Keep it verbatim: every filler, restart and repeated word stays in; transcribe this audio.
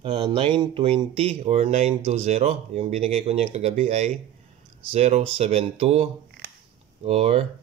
uh, nine twenty or nine two zero. Yung binigay ko niya kagabi ay zero seven two or